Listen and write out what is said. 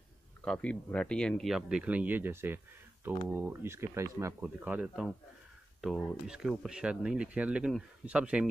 काफ़ी वैरायटी है इनकी, आप देख लें ये जैसे। तो इसके प्राइस मैं आपको दिखा देता हूँ। तो इसके ऊपर शायद नहीं लिखे हैं, लेकिन सब सेम।